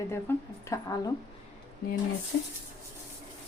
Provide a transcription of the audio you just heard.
দেখুন একটা আলু নিয়ে নিয়েছি।